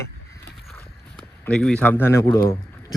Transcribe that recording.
দেখবি সাবধানে উড়ো।